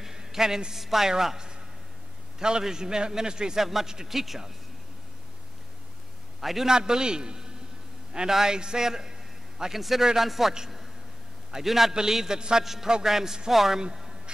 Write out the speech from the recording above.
can inspire us. Television ministries have much to teach us. I do not believe, and I say it, I consider it unfortunate, I do not believe that such programs form